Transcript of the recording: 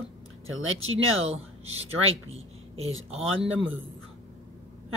To let you know, Stripey is on the move.